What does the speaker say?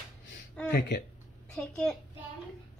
Picket. Picket.